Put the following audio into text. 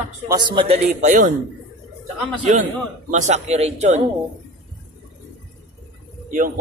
Mas madali pa yun. Tsaka mas Yun, ano yun. Mas accurate yun. Oo. Yung